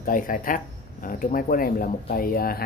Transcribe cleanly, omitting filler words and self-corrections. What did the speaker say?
Cây khai thác. Trước mắt của anh em là một cây.